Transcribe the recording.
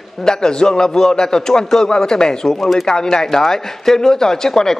Đặt ở giường là vừa, đặt ở chỗ ăn cơm các bạn có thể bẻ xuống hoặc lên cao như này. Đấy, thêm nữa là chiếc quạt này.